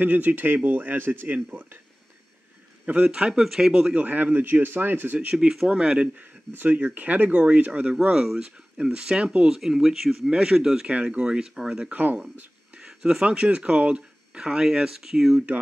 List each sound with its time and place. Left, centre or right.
0.0 s speech: right
2.8 s speech: right
3.9 s speech: right
5.3 s speech: centre
6.1 s speech: right
9.6 s speech: centre
10.3 s speech: centre
10.9 s speech: right
11.9 s speech: right
12.7 s speech: centre